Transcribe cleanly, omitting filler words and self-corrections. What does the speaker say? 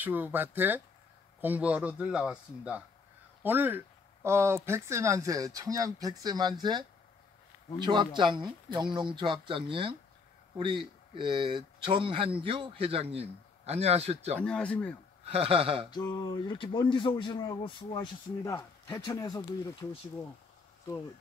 밭에 공부하러들 나왔습니다. 오늘 백세만세, 청양 백세만세 조합장, 영농조합장님, 우리 정한규 회장님, 안녕하셨죠? 안녕하십니까. 저 이렇게 먼 데서 오시느라고 수고하셨습니다. 대천에서도 이렇게 오시고 또.